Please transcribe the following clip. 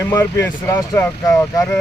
ఎంఆర్పిఎస్ రాష్ట్ర.